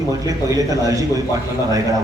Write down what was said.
म्हटले, पहिले तर लालजी कोळी पाटलांना रायगडावर.